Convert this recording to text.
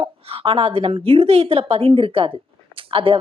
ஆனால் அது நம் இருதயத்தில் பதிந்திருக்காது. அது.